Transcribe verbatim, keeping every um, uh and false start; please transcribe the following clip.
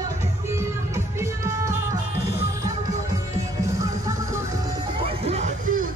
One, two.